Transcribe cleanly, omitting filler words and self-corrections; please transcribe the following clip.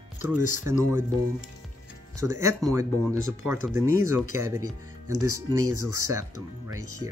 Through the sphenoid bone. So the ethmoid bone is a part of the nasal cavity and this nasal septum right here.